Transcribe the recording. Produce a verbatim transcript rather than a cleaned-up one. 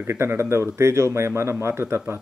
கிட்ட நடந்த ஒரு தேஜோமயமான மாற்றத்தை பார்த்து.